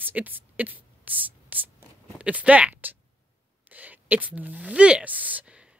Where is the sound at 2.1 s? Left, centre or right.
Right.